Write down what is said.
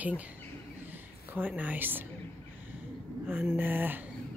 Quite nice. And